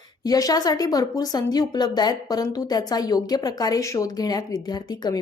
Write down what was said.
यशासाठी भरपूर संधी उपलब्ध आहेत, परंतु त्याचा योग्य प्रकारे शोध घेण्यात विद्यार्थी कमी.